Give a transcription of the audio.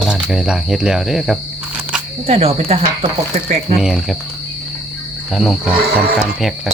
ร้านก็ได้ล้างเฮ็ดแล้วเด้อครับ แต่ดอกเป็นตาหักตกปอกแปลกๆนะ แม่นครับ สาวนงก็ทำการแพ็คแล้ว